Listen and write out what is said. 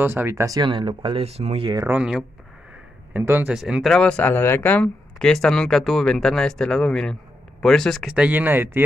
Dos habitaciones, lo cual es muy erróneo. Entonces, entrabas a la de acá, que esta nunca tuvo ventana de este lado, miren. Por eso es que está llena de tierra.